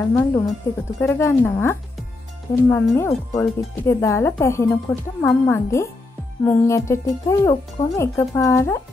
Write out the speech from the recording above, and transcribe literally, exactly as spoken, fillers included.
මම ලුණුත් එකතු කරගන්නවා. දැන් මම මේ උක්පොල් ටික දාලා පැහෙනකොට මම මගේ මුං ඇට ටිකයි ඔක්කොම එකපාර.